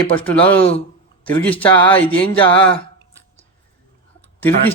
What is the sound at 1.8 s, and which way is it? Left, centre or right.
Mantra, centre.